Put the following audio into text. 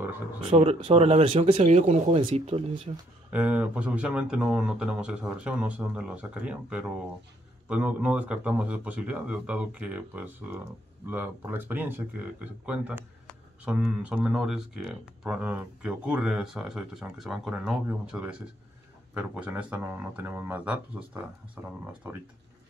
Sobre la versión que se ha habido con un jovencito, licenciado. Pues oficialmente no tenemos esa versión, no sé dónde lo sacarían, pero pues no descartamos esa posibilidad, dado que pues por la experiencia que se cuenta, son menores que ocurre esa situación, que se van con el novio muchas veces, pero pues en esta no tenemos más datos hasta ahorita.